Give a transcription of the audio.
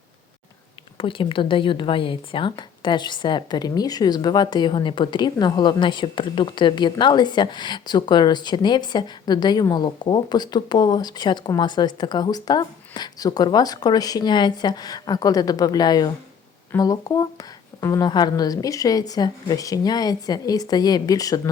Потім додаю 2 яйця, теж все перемішую, збивати його не потрібно, головне, щоб продукти об'єдналися, цукор розчинився, додаю молоко поступово. Спочатку маса ось така густа, цукор важко розчиняється, а коли додаю молоко, воно гарно змішується, розчиняється і стає більш однорідним.